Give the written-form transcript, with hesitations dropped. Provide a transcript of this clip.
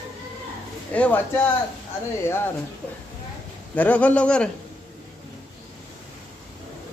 ए वाचा, अरे यार, दरवाजा खोल लवकर.